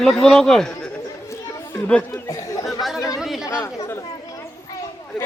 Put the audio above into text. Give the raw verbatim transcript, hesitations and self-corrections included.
तुझं नाव काय? बघ.